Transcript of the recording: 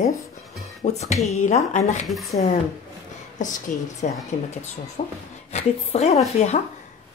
وثقيله. أنا خديت الشكل تاعها كما كتشوفوا، خديت الصغيرة فيها.